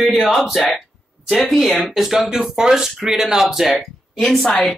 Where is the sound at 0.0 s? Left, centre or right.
Centre.